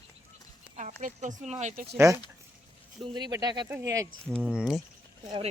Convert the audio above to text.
આપણે જ કશું ના હોય તો છે. હે? ડુંગળી બટાકા તો હે જ. હમ. ફેવરેટ.